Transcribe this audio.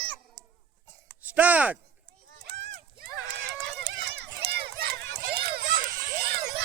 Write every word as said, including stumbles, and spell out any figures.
Start.